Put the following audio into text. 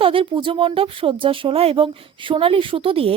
তাদের পুজো মণ্ডপ শয্যাশোলা এবং সোনালী সুতো দিয়ে।